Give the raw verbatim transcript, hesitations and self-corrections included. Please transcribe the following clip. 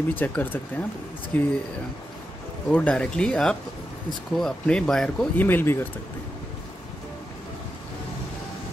भी चेक कर सकते हैं आप इसकी, और डायरेक्टली आप इसको अपने बायर को ईमेल भी कर सकते हैं।